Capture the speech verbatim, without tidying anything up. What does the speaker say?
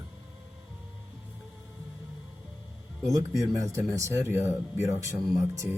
Ilık bir meltem eser ya bir akşam vakti.